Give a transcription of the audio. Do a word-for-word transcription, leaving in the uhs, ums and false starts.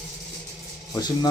어심남.